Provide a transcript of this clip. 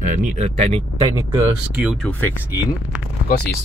Need a technical skill to fix in, because it's